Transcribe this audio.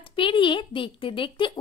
পেরিয়ে দেখতে দেখতে।